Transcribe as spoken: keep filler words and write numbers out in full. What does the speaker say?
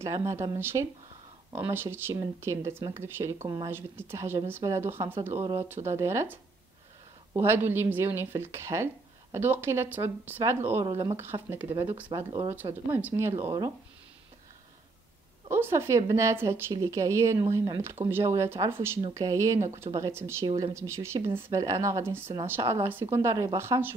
العام هذا من Shein وما شريتش من Tiendas، ما نكذبش عليكم، ما عجبتني حتى حاجة. بالنسبة لهادو خمسة الاورو sudaderas، وهادو اللي مزيونين في الكحل، هادو وقيله تعود سبعة الاورو، لما كنخاف نكذب، هادوك سبعة الاورو تعود، المهم ثمانية الاورو. وصافي بنات، هادشي اللي كاين. المهم عملت لكم جولة تعرفوا شنو كاين، كنتو باغي تمشيو ولا ما تمشيوش. بالنسبة لانا غادي نستنى ان شاء الله segunda rebaja. نشوف.